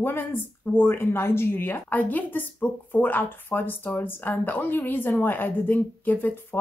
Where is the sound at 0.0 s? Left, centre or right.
Left.